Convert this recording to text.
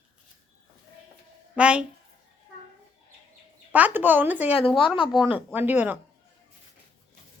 பாய். பார்த்து போ, ஒன்றும் செய்யாது. ஓரமாக போகணும், வண்டி வரும்.